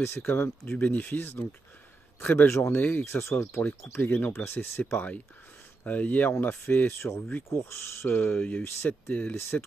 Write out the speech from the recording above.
Mais c'est quand même du bénéfice. Donc très belle journée, et que ce soit pour les couplets gagnants placés, c'est pareil. Hier, on a fait sur 8 courses, il y a eu les 7.